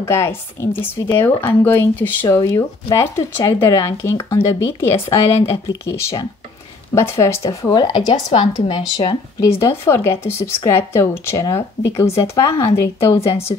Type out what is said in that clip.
Guys, in this video I'm going to show you where to check the ranking on the BTS Island application. But first of all, I just want to mention, please don't forget to subscribe to our channel, because at 100,000